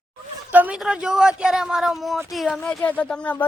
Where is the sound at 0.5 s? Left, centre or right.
Centre.